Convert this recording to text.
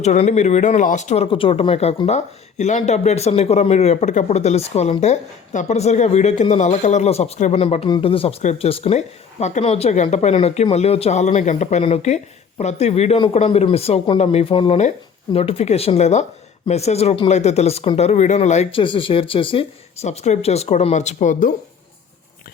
చూడండి. మీరు వీడియోను లాస్ట్ వరకు చూడటమే కాకుండా ఇలాంటి అప్డేట్స్ అన్నీ కూడా మీరు ఎప్పటికప్పుడు తెలుసుకోవాలంటే తప్పనిసరిగా వీడియో కింద నల్ల కలర్లో సబ్స్క్రైబ్ అనే బటన్ ఉంటుంది. సబ్స్క్రైబ్ చేసుకుని పక్కన వచ్చే గంట పైన నొక్కి, మళ్ళీ వచ్చే ఆల్ అనే గంట పైన నొక్కి ప్రతి వీడియోను కూడా మీరు మిస్ అవ్వకుండా మీ ఫోన్లోనే నోటిఫికేషన్ లేదా మెసేజ్ రూపంలో అయితే తెలుసుకుంటారు. వీడియోను లైక్ చేసి, షేర్ చేసి, సబ్స్క్రైబ్ చేసుకోవడం మర్చిపోవద్దు.